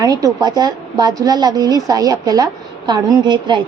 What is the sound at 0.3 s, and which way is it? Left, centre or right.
A woman's voice, centre.